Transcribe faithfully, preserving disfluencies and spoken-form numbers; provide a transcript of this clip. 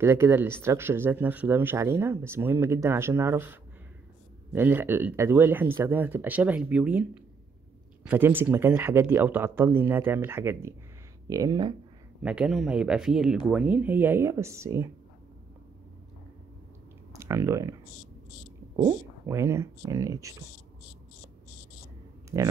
كده كده ال structure ذات نفسه ده مش علينا، بس مهم جدا عشان نعرف، لأن الأدوية اللي إحنا بنستخدمها هتبقى شبه البيورين، فتمسك مكان الحاجات دي أو تعطل لي انها تعمل الحاجات دي، يا اما مكانهم هيبقى فيه الجوانين هي هي بس إيه عنده هنا O وهنا إن إتش اتنين. يعني.